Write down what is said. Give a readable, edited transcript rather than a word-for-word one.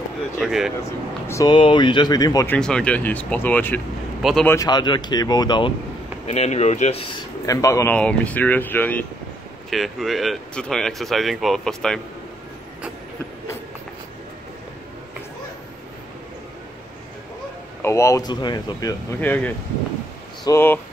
Okay, so we're just waiting for Jing to get his portable charger cable down, and then we'll just embark on our mysterious journey. Okay, we're at Zhiteng exercising for the first time. A wild Zhiteng has appeared. Okay. So.